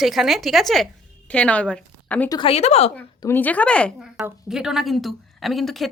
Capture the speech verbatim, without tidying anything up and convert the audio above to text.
এখানে, ঠিক আছে? খেয়ে নাও এবার। আমি একটু খাইয়ে দেবো, তুমি নিজে খাবে? ঘেটো না কিন্তু, আমি কিন্তু খেতে।